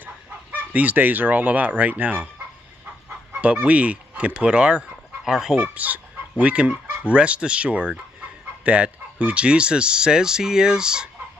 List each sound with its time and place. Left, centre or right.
0.0 s speech: right
3.3 s speech: right
5.8 s speech: right